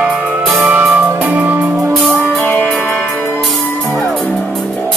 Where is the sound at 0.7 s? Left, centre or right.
Right.